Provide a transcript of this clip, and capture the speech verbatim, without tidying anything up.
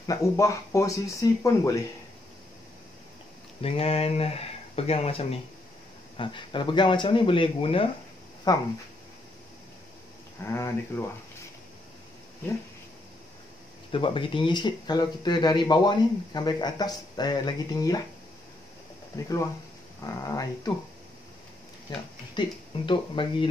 Nak ubah posisi pun boleh dengan pegang macam ni. Ha, kalau pegang macam ni boleh guna thumb. Ha, dia keluar. Ya. Kita buat bagi tinggi sikit. Kalau kita dari bawah ni sampai ke atas, eh, lagi tinggi lah. Dia keluar. Ha, itu. Ya, tip untuk bagi.